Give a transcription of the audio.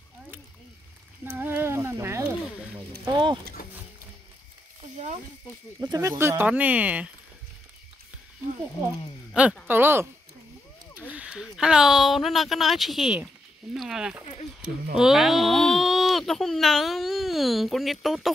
Ô. Nó thấy mấy cứ tón nè. Tao luôn. Hello, nó nói cái nói gì? Ồ, tao không nắng, con đi tô.